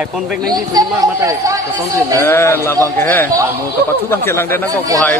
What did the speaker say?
Pon vek nangji pu ma mate kosonsi? Labang ke he. Mo kapathu abang ke langdet nangkok pu hai.